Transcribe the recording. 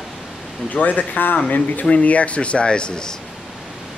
Enjoy the calm in between the exercises.